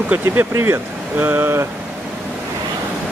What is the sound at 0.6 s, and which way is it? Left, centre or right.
Speech, right.